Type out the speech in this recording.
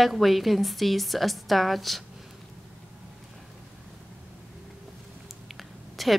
Back way you can see a start.